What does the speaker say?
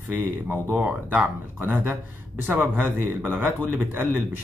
في موضوع دعم القناة ده بسبب هذه البلاغات واللي بتقلل.